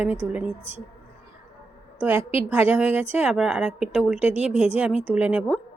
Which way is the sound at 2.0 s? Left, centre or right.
Centre.